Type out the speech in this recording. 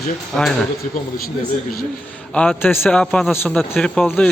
Aynen. Orada trip olmadığı için devreye girecek. ATS A panosunda trip olduğu.